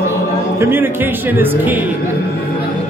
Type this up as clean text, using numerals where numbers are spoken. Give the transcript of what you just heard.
Communication is key.